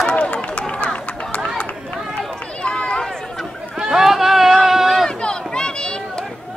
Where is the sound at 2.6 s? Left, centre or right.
Left.